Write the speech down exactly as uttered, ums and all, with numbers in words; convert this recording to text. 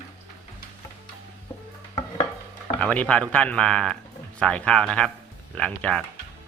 วันนี้พาทุกท่านมาสายข้าวนะครับ หลังจาก